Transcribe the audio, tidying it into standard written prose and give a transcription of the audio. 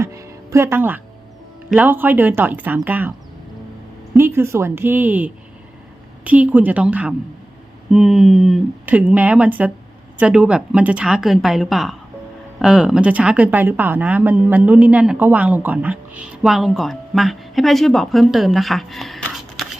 เพื่อตั้งหลัก แล้วค่อยเดินต่ออีก3ก้าว นี่คือส่วนที่คุณจะต้องทำถึงแม้มันจะดูแบบมันจะช้าเกินไปหรือเปล่า เออ มันจะช้าเกินไปหรือเปล่านะ มันนู่นนี่นั่นก็วางลงก่อนนะ วางลงก่อน มา ให้ไพ่ช่วยบอกเพิ่มเติมนะคะ